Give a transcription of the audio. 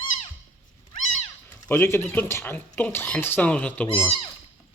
어저께도 똥 잔뜩 싸놓으셨더구만.